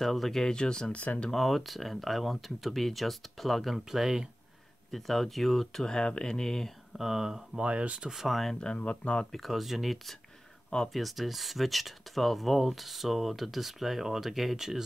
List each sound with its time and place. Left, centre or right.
0.0 s speech: centre
0.9 s speech: left
1.3 s speech: centre
4.9 s speech: centre
5.9 s speech: left
7.0 s speech: centre
7.5 s speech: right
8.1 s speech: centre
8.7 s speech: left
9.3 s speech: centre